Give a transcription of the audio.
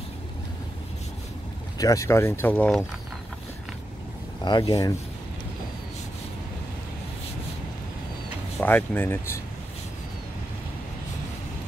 Just got into low again. 5 minutes.